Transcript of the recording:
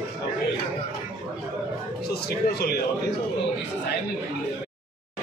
Okay. So stickers only, all these? No, this is IML.